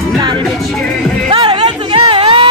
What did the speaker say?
나를 미치게 해. 나를 미치게 해.